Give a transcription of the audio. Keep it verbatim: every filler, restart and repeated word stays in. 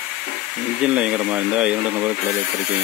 இன்ஜினில் இயங்குற மாதிரி இருந்தால் இரண்டு நபர்கள் எச்சரிக்கை.